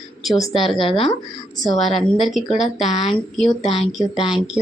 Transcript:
చూస్తారు కదా. సో వారందరికీ కూడా thank you, thank you, thank you.